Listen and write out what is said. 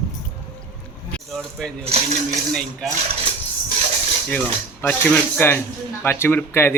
ఓడిపోయింది, గిన్నె మిగిలినాయి ఇంకా. ఇదిగో పచ్చిమిరపకాయ. పచ్చిమిరపకాయ.